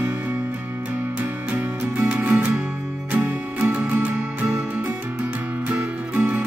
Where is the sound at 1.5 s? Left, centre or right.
Centre.